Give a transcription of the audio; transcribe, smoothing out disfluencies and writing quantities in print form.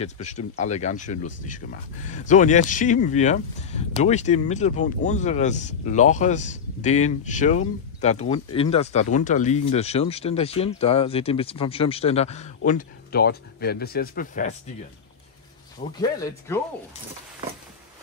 Jetzt bestimmt alle ganz schön lustig gemacht. So, und jetzt schieben wir durch den Mittelpunkt unseres Loches den Schirm in das darunter liegende Schirmständerchen. Da seht ihr ein bisschen vom Schirmständer und dort werden wir es jetzt befestigen. Okay, let's go!